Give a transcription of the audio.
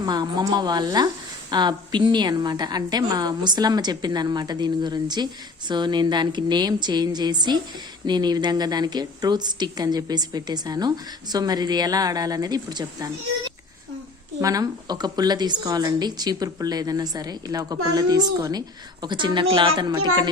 మా అమ్మమ్మ వాళ్ళ పిన్ని అనమాట. అంటే మా ముసలమ్మ చెప్పింది అనమాట దీని గురించి. సో నేను దానికి నేమ్ చేంజ్ చేసి నేను ఈ విధంగా దానికి ట్రూత్ స్టిక్ అని చెప్పేసి పెట్టేశాను. సో మరి ఇది ఎలా ఆడాలనేది ఇప్పుడు చెప్తాను. మనం ఒక పుల్ల తీసుకోవాలండి, చీపురు పుల్ల ఏదైనా సరే. ఇలా ఒక పుల్ల తీసుకొని ఒక చిన్న క్లాత్ అనమాట. ఇక్కడ.